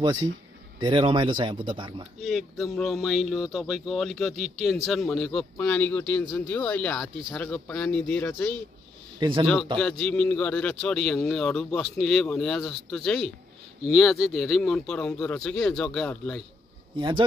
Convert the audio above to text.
पछि धेरै रमाइलो छ यहाँ बुद्ध पार्कमा। एकदम रमाइलो। तपाईँको अलिकति टेन्सन भनेको पानीको टेन्सन थियो, अहिले हात्ती छाराको पानी दिएर चाहिँ टेन्सन मुक्त। जग्गा जमिन गरेर चडियाङहरू बस्ने भने जस्तो चाहिँ यहाँ चाहिँ धेरै मन पराउँदो रहेछ कि जग्गाहरूलाई। यहाँ।